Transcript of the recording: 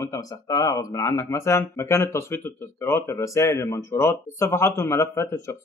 انت مسحتها غصب عنك مثلا، مكان التصويت والتذكيرات، الرسائل، المنشورات، الصفحات والملفات الشخصية.